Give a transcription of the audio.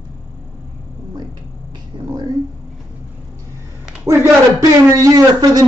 Mike Cammalleri. We've got a banner year for the